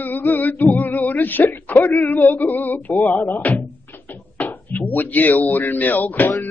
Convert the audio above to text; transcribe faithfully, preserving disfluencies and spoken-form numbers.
그 눈을 실컷 먹어 보아라. 소지 울며.